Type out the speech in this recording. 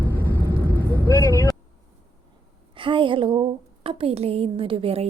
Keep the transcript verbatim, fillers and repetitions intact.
Hi hello, അപ്പോൾ ഇല്ലേ ഇന്നൊരു വെറൈറ്റി.